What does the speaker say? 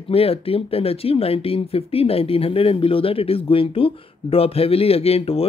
May attempt and achieve 1950, 1900, and below that it is going to drop heavily again towards.